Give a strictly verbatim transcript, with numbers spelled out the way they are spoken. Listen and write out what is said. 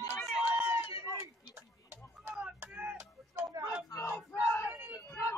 Let's go, Pat!